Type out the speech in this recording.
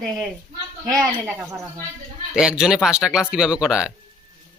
হ্যাঁ, লেখাপড়া হয়। তো একজনে পাঁচটা ক্লাস কিভাবে করায়?